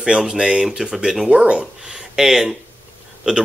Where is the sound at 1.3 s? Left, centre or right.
Right.